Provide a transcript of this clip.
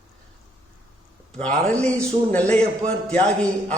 Parali Su Nellaiappar Tyagi.